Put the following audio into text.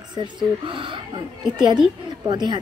सरसों इत्यादि पौधे।